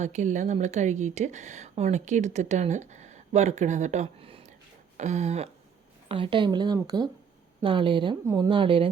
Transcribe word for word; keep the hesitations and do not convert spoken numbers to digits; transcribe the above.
ബാക്കിയെല്ലാം നമ്മൾ കഴുകിയിട്ട് ഉണക്കിയെടുത്തിട്ടാണ് വറുക്കണത് കേട്ടോ. ആ ടൈമിൽ നമുക്ക് നാളികേരം മൂന്ന് നാളികേരം.